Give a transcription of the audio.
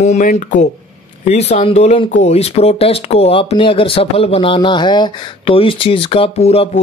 Movement को, इस आंदोलन को, इस प्रोटेस्ट को आपने अगर सफल बनाना है तो इस चीज़ का पूरा।